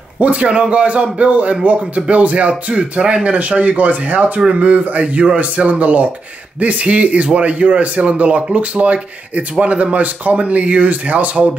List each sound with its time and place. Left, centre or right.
0.2 s a man's voice: right